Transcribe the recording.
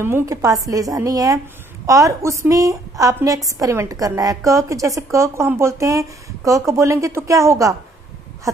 मुंह के पास ले जानी है और उसमें आपने एक्सपेरिमेंट करना है। क के जैसे क को हम बोलते हैं, क को बोलेंगे तो क्या होगा?